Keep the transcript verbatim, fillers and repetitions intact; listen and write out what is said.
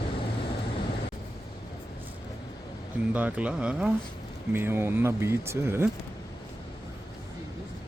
ఇందాకలా మేము ఉన్న బీచ్.